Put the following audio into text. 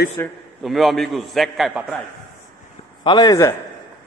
Racer do meu amigo Zé Cai Pra Trás. Fala aí, Zé.